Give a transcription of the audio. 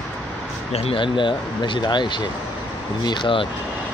نحن هلا بمسجد عائشة بالميقات.